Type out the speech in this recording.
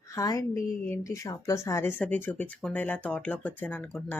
Hi అండి. ఏంటి షాప్లో శారీస్ అవి చూపించకుండా ఇలా తోటలోకి వచ్చాను అనుకుంటున్నారా?